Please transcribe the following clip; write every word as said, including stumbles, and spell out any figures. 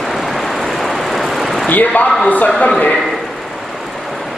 ये बात मुसल्लम है।